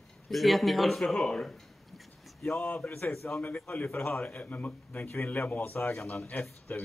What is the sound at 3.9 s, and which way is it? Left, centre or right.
Speech, left.